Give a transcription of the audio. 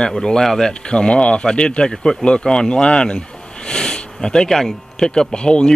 That would allow that to come off. I did take a quick look online, and I think I can pick up a whole new